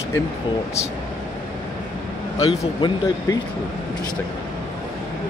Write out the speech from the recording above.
Import oval window beetle. Interesting.